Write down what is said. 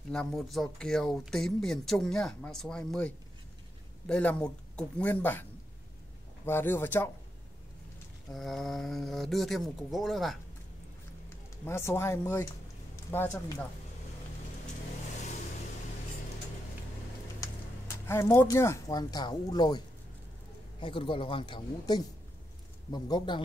Là một giò kiều tím miền Trung nhá, mã số 20. Đây là một cục nguyên bản và đưa vào chậu. Đưa thêm một cục gỗ nữa vào. Mã số 20, 300.000 đồng. 21 nhá, hoàng thảo u lồi, hay còn gọi là hoàng thảo ngũ tinh, mầm gốc đang.